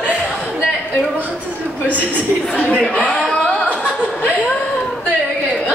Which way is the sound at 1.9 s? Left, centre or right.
Left.